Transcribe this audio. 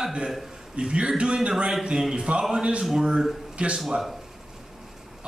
That if you're doing the right thing, you're following His word, guess what?